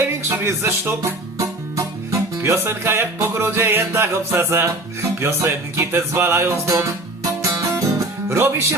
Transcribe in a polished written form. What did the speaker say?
Największym jest ze sztuk. Piosenka jak po grodzie jednak obsadza. Piosenki te zwalają z nóg. Robi się.